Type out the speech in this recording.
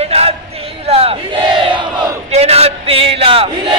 ගෙනත් දීලා, ගෙනත් දීලා.